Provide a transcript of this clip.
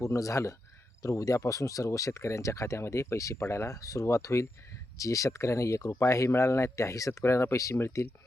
पूर्ण झालं तर उद्यापासून सर्व शेतकऱ्यांच्या खात्यामध्ये पैसे पडायला सुरुवात होईल. जे शेतकऱ्यांना एक रुपयाही मिळाला नाही त्याही शेतकऱ्यांना पैसे मिळतील.